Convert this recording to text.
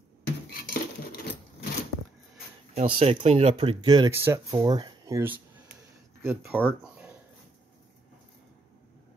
I'll say I cleaned it up pretty good, except for, here's the good part.